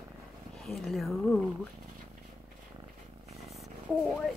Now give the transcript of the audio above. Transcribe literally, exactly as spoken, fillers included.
Hello. Oi.